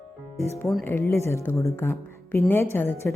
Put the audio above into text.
Teaspoon എള്ള് ചേർത്ത് കൊടുക്കാം. പിന്നെ ചതച്ചെടുത്ത.